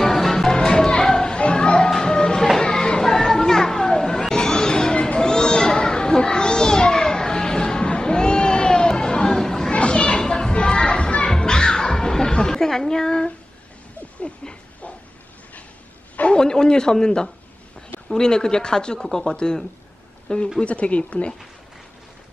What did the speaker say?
동생 안녕. 언니 잡는다. 우리는 그게 가죽 그거거든. 여기 의자 되게 이쁘네.